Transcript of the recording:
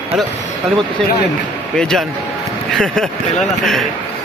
Ano? Kalimot ko sa inyo. Kuya John. Kailan na.